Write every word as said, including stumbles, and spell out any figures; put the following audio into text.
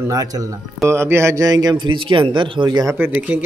ना चलना। तो अभी आ जाएंगे हम फ्रिज के अंदर और यहाँ पे देखेंगे।